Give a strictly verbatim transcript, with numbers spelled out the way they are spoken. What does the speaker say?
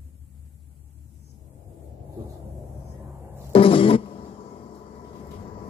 Tut.